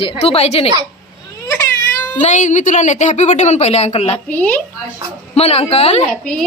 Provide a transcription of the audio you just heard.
तू पाहिजे नाही. नाही, मी तुला नेते. हॅपी बर्थडे म्हण पहिले अंकलला. म्हण अंकल.